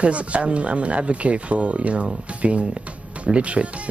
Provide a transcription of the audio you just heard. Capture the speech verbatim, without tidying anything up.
Because I'm, I'm an advocate for, you know, being literate.